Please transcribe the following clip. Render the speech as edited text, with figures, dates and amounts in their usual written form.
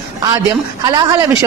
ആദ്യം ഹലാഹല വിഷം.